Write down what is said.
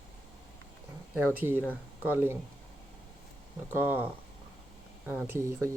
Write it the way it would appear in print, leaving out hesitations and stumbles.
LT นะ ก็เล็ง แล้วก็ RT ก็ยิง